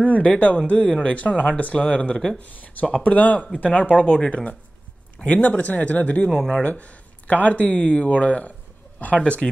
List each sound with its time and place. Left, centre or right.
0.0 s speech: left
2.4 s speech: left